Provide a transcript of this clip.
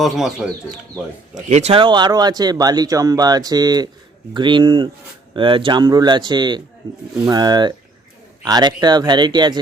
10 মাস হয়েছে বয়স। এছাড়াও আরও আছে, বালিচম্বা আছে, গ্রিন জামরুল আছে, আর একটা ভ্যারাইটি আছে।